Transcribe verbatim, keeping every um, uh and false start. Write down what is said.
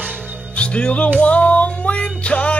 Still the warm wind.